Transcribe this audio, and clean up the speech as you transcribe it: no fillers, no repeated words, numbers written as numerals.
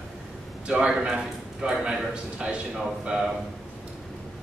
Diagrammatic representation of